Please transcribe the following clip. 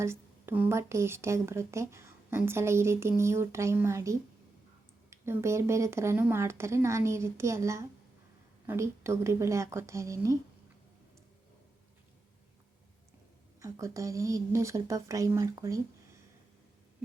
ತುಂಬ ಟೇಸ್ಟಿಯಾಗಿ ಬರುತ್ತೆ. ಒಂದ್ಸಲ ಈ ರೀತಿ ನೀವು ಟ್ರೈ ಮಾಡಿ. ಬೇರೆ ಬೇರೆ ಥರನೂ ಮಾಡ್ತಾರೆ, ನಾನು ಈ ರೀತಿ ಎಲ್ಲ ನೋಡಿ ತೊಗರಿಬೇಳೆ ಹಾಕ್ಕೋತಾ ಇದ್ದೀನಿ. ಇದನ್ನೂ ಸ್ವಲ್ಪ ಫ್ರೈ ಮಾಡ್ಕೊಳ್ಳಿ.